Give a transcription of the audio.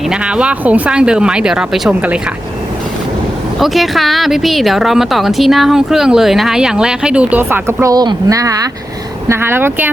นะคะ ว่าโครงสร้างเดิมไหมเดี๋ยวเราไปชมกันเลยค่ะ โอเคค่ะพี่ๆเดี๋ยวเรามาต่อกันที่หน้าห้องเครื่องเลยนะคะ อย่างแรกให้ดูตัวฝากระโปรงนะคะ แล้วก็แก้ม